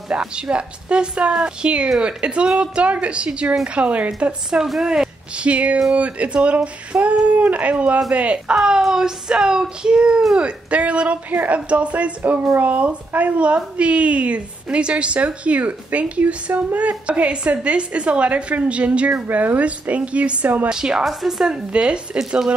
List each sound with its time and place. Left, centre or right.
0.1 s a woman's voice: right
4.5 s a woman's voice: right
5.4 s a woman's voice: right
8.8 s a woman's voice: centre; by 20.5 s right
20.6 s a woman's voice: centre
21.0 s a woman's voice: centre
21.5 s a woman's voice: right